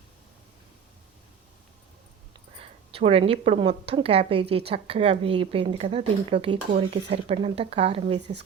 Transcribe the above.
చూడండి, ఇప్పుడు మొత్తం క్యాబేజీ చక్కగా వేగిపోయింది కదా. దీంట్లోకి కూరకి సరిపడినంత కారం వేసేసుకుందాం.